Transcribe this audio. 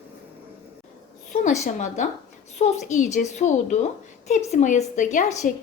Son aşamada sos iyice soğudu. Tepsi mayası da gerçekten